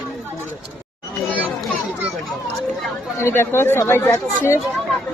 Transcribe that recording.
এই দেখো সবাই যাচ্ছে।